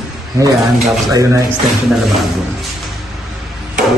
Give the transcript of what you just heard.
Ayan, tapos ayun na extension na lababo.